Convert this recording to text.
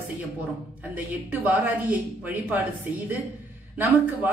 செய்ய போறோம். அந்த 8 வாராகியை வழிபாடு செய்து நமக்கு.